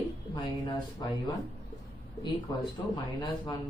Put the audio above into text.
Minus y1 equals to minus 1.